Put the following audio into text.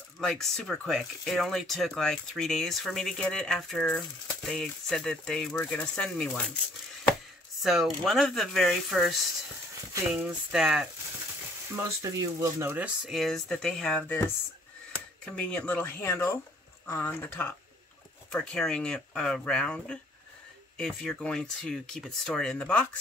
Like super quick. It only took like 3 days for me to get it after they said that they were going to send me one. So one of the very first things that most of you will notice is that they have this convenient little handle on the top for carrying it around if you're going to keep it stored in the box.